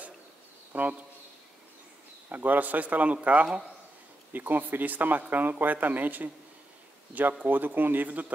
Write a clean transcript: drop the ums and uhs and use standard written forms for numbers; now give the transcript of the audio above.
Pronto. Agora é só instalar no carro e conferir se está marcando corretamente de acordo com o nível do tanque.